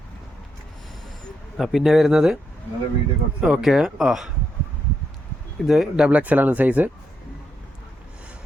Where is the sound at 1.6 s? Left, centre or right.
Centre.